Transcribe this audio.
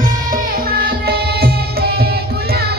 (no speech)